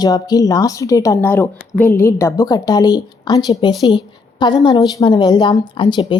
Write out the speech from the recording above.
జాబ్కి last date అన్నారు, వెళ్ళి డబ్బు కట్టాలి అని చెప్పేసి, పద మనోజ్ మనం వెళ్దాం అని చెప్పేసి.